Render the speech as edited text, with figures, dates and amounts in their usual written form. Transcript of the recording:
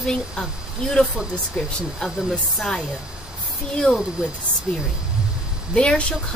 A beautiful description of the Messiah filled with Spirit. There shall come.